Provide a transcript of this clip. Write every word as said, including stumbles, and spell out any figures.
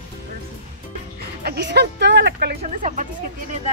Aquí está toda la colección de zapatos que tiene.